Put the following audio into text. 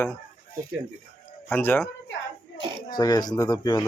அஞ்சா? So guys, இந்த தொப்பி வந்து.